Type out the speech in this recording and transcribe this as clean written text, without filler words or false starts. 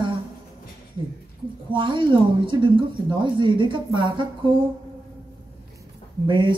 Thì cũng khoái rồi chứ đừng có phải nói gì đến các bà các cô. Mê.